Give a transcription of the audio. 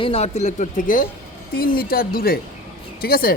Main আর্থ electrode থেকে 3 metre দূরে, ঠিক আছে।